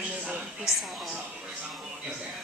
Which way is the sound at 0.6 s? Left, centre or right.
Centre.